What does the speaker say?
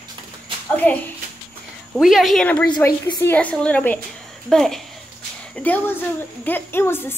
Okay, we are here in the breezeway. You can see us a little bit, but it was the